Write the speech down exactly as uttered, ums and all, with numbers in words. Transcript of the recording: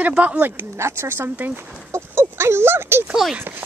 It about like nuts or something? Oh, oh, I love acorns.